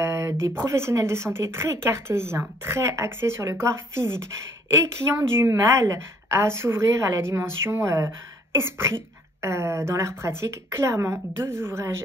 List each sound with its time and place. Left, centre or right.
0.0 s a sound: right
0.7 s speech: right
5.6 s speech: right